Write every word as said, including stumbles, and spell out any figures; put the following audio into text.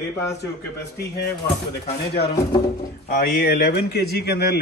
मेरे पास जो कैपेसिटी है वो आपको दिखाने जा रहा हूँ। ये ग्यारह के जी के अंदर।